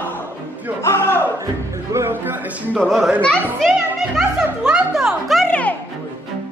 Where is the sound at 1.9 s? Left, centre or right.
Right.